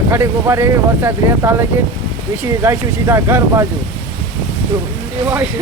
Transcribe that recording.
ઘડીક ઉભા રહી, વરસાદ રહેતા લગી, પછી જઈશું સીધા ઘર બાજુ.